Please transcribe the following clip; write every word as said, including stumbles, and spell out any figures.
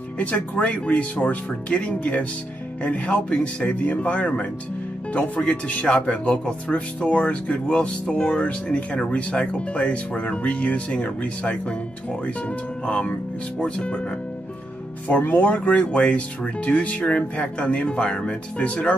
It's a great resource for getting gifts and helping save the environment. Don't forget to shop at local thrift stores, Goodwill stores, any kind of recycle place where they're reusing or recycling toys and um, sports equipment. For more great ways to reduce your impact on the environment, visit our